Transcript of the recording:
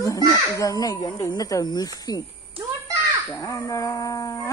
ഇതന്നെ എന്റെ ഇന്നത്തെ മിസ്സിങ്.